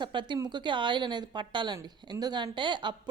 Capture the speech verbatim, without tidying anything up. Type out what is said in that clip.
ప్రతి ముక్కకి ఆయిల్ అనేది పట్టాలండి, ఎందుకంటే అప్పుడు.